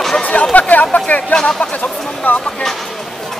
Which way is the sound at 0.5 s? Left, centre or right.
Left.